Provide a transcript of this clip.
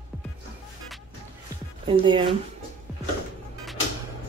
And then